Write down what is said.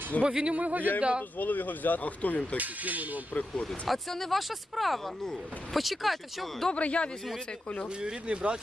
Бо він йому його Я йому віддав. дозволив його взяти. А хто він такий? Ким він вам приходиться? А це не ваша справа. А ну, Почекайте, що почекайте. добре, я візьму цей кульок. Троюрідний брат.